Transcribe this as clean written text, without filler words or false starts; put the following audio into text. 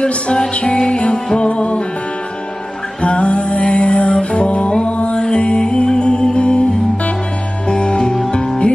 Searching for, I am falling.